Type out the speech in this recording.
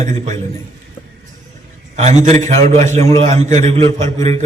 कधी पाहिलं नाही. आम्ही तरी खेळाडू असल्यामुळं आम्ही काय रेग्युलर फार पिरियड.